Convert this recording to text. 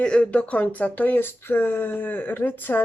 Do końca. To jest rycerz.